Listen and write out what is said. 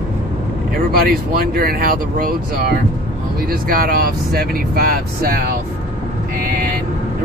Everybody's wondering how the roads are. Well, we just got off 75 South, and the